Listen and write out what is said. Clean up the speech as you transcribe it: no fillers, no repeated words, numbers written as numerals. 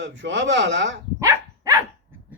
Şuna bağla.